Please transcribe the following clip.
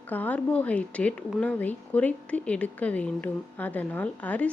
Carbohydrate உணவை குறைத்து எடுக்க வேண்டும். அதனால்.